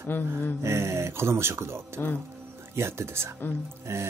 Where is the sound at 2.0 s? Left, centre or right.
Left.